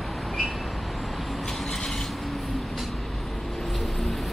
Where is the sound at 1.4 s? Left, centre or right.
Centre.